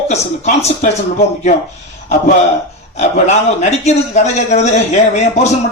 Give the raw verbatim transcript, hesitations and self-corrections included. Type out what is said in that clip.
Focus, concentration ரொம்ப முக்கியம். அப்போ அப்போ நாங்கள் நடிக்கிறதுக்கு கதை கேட்கறது என் என் போர்ஷன்.